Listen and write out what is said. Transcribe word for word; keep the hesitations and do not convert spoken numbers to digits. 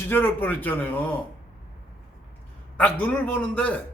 기절할 뻔했잖아요. 딱 눈을 보는데.